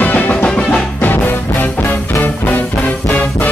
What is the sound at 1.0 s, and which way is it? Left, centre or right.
Music, left.